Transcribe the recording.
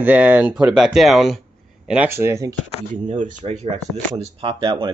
And then put it back down. And actually, I think you can notice right here, actually, this one just popped out when I